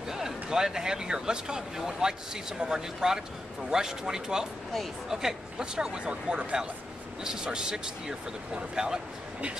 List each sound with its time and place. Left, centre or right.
0.1 s speech: centre